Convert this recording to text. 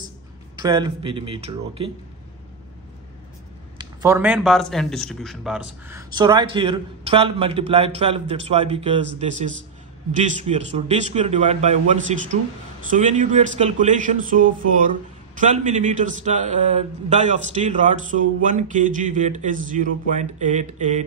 12 millimeter, okay, for main bars and distribution bars. So right here 12 multiplied 12, that's why, because this is d square, so d square divided by 162. So when you do its calculation, so for 12 millimeters die of steel rod, so 1 kg weight is 0.88.